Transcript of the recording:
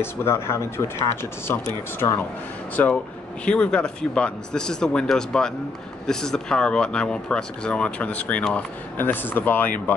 Without having to attach it to something external. So here we've got a few buttons. This is the Windows button, this is the power button. I won't press it because I don't want to turn the screen off, and this is the volume button.